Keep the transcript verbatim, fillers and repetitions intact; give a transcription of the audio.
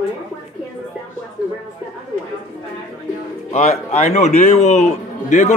Northwest Kansas, southwest Nebraska, otherwise. I I know they will. They're gonna.